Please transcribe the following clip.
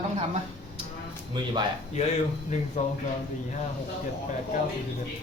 ต้องทำปะ มือกี่ใบอ่ะ เยอะอยู่1 2 3 4 5 6 7 8 9 10 11